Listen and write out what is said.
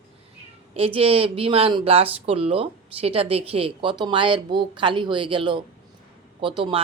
এই যে বিমান ব্লাস্ট করলো, সেটা দেখে কত মায়ের বুক খালি হয়ে গেল, কত মা।